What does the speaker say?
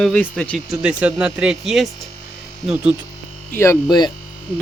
Вистачить, тут десь одна треть є. Ну, тут якби.